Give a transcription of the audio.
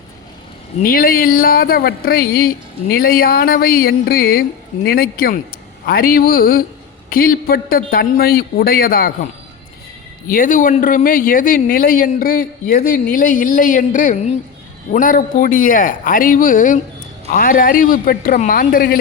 நிலையில்லாதவற்றை நிலையானவை என்று நினைக்கும் அறிவு கீழ்ப்பட்ட தன்மை உடையதாகும். எது ஒன்றுமே எது நிலை என்று எது நிலை இல்லை என்று உணரக்கூடிய அறிவு ஆறு அறிவு பெற்ற மாந்தர்களுக்கு.